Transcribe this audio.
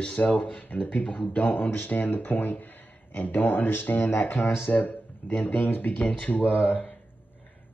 Yourself and the people who don't understand the point and don't understand that concept, then things begin to